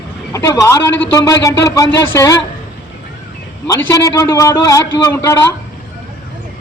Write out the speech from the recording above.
అంటే వారానికి 90 గంటలు పనిచేస్తే మనిషి అనేటువంటి వాడు యాక్టివ్గా ఉంటాడా?